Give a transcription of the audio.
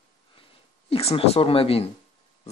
X محصور ما بين.